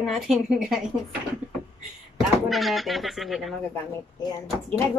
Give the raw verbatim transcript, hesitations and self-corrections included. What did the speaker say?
Natin, guys. Tago na natin kasi hindi na magagamit. Ayan. Ginagawa.